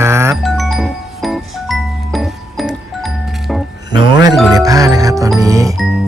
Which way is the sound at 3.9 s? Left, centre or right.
Centre.